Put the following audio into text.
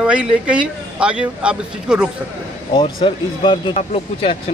कार्रवाई लेके ही आगे आप इस चीज़ को रोक सकते हैं। और सर इस बार जो आप लोग कुछ एक्शन।